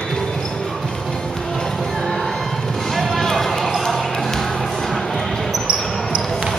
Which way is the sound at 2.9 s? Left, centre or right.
Centre.